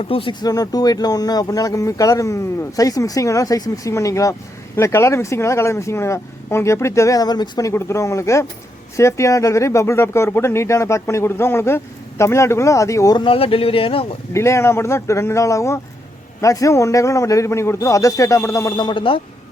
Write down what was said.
26ல் ஒன்று, 28ல் ஒன்று அப்படின்னா colour size mixing வேணாலும் சைஸ் மிக்சிங் பண்ணிக்கலாம். இல்லை கலர் மிக்சிங் வேணாலும் கலர் மிக்சிங் பண்ணிக்கலாம். உங்களுக்கு எப்படி தேவை அந்த மாதிரி மிக்ஸ் பண்ணி கொடுத்துருவோம். உங்களுக்கு சேஃப்டியான delivery, bubble rap cover போட்டு நீட்டான பேக் பண்ணி கொடுத்துருவோம். உங்களுக்கு தமிழ்நாட்டுக்குள்ளே அதிக ஒரு நாளில் டெலிவரி ஆயிரும். டிலே ஆனால் மட்டும்தான் 2 நாள் ஆகும். மேக்ஸிமம் ஒன் டேக்குள்ள நம்ம டெலிவரி பண்ணி கொடுத்துருவோம். அதர் ஸ்டேட்டாக மட்டும்தான்.